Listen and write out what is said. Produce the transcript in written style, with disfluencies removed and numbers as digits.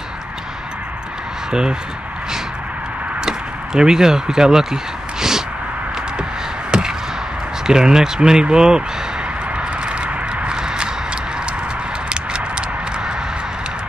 So there we go. We got lucky. Let's get our next mini bulb.